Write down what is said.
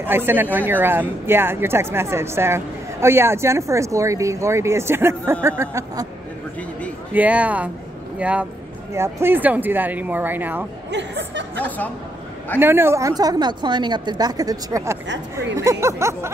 I sent it on your text message. So, oh yeah, Jennifer is Glory B. Glory B is Jennifer. In Virginia Beach. Yeah. Please don't do that anymore right now. No, some. No, I'm talking about climbing up the back of the truck. That's pretty amazing.